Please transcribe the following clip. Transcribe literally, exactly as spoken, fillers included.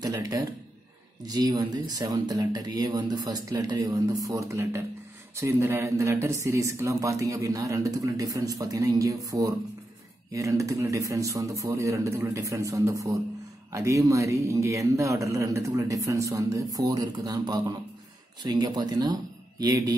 Letter, G வந்து seventh letter, ஏ வந்து first letter, ஏ வந்து fourth letter. So இந்த இந்த லெட்டர் சீரீஸ்க்கெலாம் பார்த்தீங்க அப்படின்னா ரெண்டுத்துக்குள்ள டிஃப்ரென்ஸ் பார்த்தீங்கன்னா இங்கே ஃபோர், இது ரெண்டுத்துக்குள்ள டிஃப்ரென்ஸ் வந்து ஃபோர், இது ரெண்டுத்துக்குள்ள டிஃப்ரென்ஸ் வந்து ஃபோர். அதே மாதிரி இங்கே எந்த ஆர்டரில் ரெண்டுத்துக்குள்ள டிஃப்ரென்ஸ் வந்து ஃபோர் இருக்குதான்னு பார்க்கணும். ஸோ இங்கே பார்த்தீங்கன்னா ஏடி.